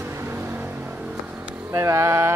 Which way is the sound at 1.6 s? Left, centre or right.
Right.